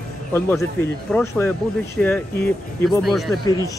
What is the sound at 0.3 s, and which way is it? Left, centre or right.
Speech, centre.